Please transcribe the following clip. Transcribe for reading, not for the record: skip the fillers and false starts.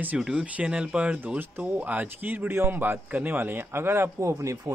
इस YouTube channel पर। दोस्तों आज की इस वीडियो हम बात करने वाले हैं, अगर आपको अपने फ़ोन।